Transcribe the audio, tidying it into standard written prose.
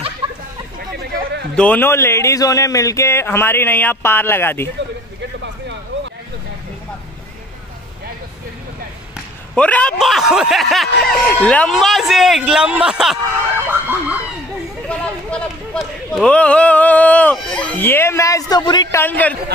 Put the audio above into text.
दोनों लेडीजों ने मिलके हमारी नैया पार लगा दी। अरे बाप रे! लंबा सिक्स, लंबा। ओ हो, ये मैच तो पूरी टर्न कर।